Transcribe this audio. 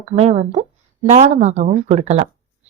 வந்து தானமாகவும் கொடுக்கலாம்.